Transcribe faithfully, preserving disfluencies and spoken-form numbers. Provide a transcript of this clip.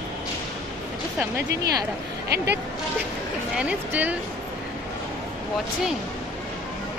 मेरे को समझ ही नहीं आ रहा। And that man is still watching.